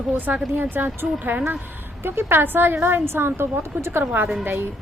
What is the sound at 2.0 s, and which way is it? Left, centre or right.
A woman's voice, right.